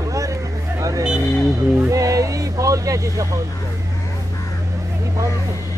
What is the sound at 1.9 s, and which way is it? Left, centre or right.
Music, right.